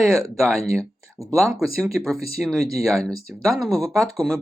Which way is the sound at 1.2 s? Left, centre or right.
Right.